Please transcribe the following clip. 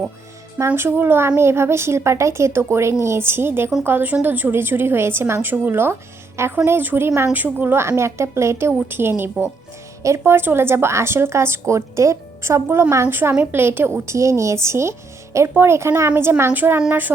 মাংসগুলো আমি এভাবে শিলপাটায় থেতো করে নিয়েছি। দেখুন কত সুন্দর ঝুড়ি ঝুড়ি হয়েছে মাংসগুলো। এখন এই ঝুড়ি মাংসগুলো আমি একটা প্লেটে উঠিয়ে নিব। এরপর চলে যাব আসল কাজ করতে। সবগুলো মাংস আমি প্লেটে উঠিয়ে নিয়েছি। এরপর এখানে আমি যে মাংস রান্নার